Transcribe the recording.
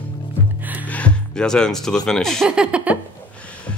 Jazz hands to the finish.